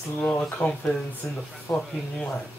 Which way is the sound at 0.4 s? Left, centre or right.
Centre.